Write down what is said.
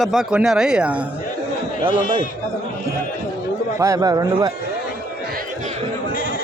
అబ్బా, కొన్నారా అయ్యా? బాయ్ బాయ్, రెండు బాయ్.